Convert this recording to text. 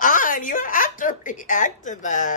On, you have to react to that.